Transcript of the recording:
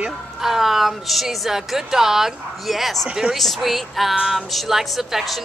She's a good dog. Yes, very sweet. She likes affection.